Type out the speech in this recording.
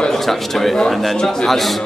Attached to it, and then as